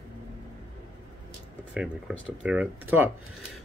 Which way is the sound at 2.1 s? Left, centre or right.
Centre.